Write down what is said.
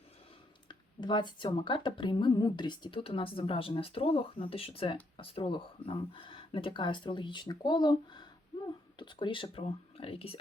27 карта "Прийми мудрість". І тут у нас зображений астролог, на те, що це астролог, нам натякає астрологічне коло. Ну, тут скоріше про якісь.